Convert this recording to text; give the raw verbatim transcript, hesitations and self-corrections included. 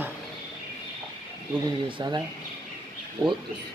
Bugungi sana.